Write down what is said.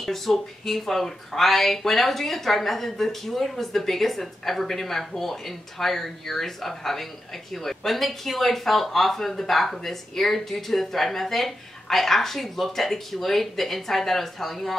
It was so painful, I would cry. When I was doing the thread method, the keloid was the biggest it's ever been in my whole entire years of having a keloid. When the keloid fell off of the back of this ear due to the thread method, I actually looked at the keloid, the inside that I was telling you all.